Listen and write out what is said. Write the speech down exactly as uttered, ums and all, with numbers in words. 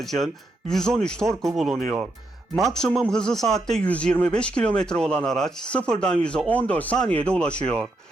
Aracın yüz on üç torku bulunuyor. Maksimum hızı saatte yüz yirmi beş kilometre olan araç sıfırdan yüze on dört saniyede ulaşıyor.